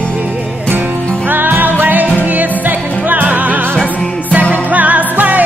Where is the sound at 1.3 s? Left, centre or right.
Right.